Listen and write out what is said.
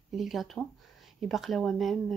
Les gâteaux, les baklawa même.